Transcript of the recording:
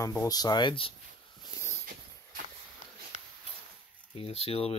On both sides. You can see a little bit.